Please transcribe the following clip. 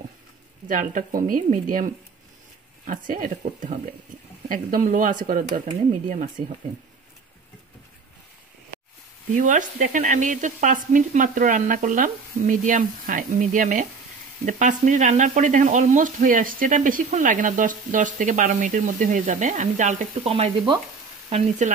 জালটা কমিয়ে মিডিয়াম আছে এটা করতে হবে আর কি, একদম লো আছে করার দরকার নেই, মিডিয়াম আছে হবে। ভিউয়ার্স দেখেন আমি তো 5 মিনিট মাত্র রান্না করলাম মিডিয়ামে। 5 মিনিট রান্নার পরে দেখেন অলমোস্ট হয়ে আসছে। এটা বেশিক্ষণ লাগে না, 10 থেকে 12 মিনিটের মধ্যে হয়ে যাবে। আমি জালটা একটু কমাই দেবো, কারণ নিচে।